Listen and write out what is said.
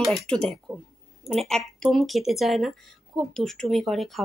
একটু দেখো, মানে একদম খেতে চায় না, খুব দুষ্টুমি করে।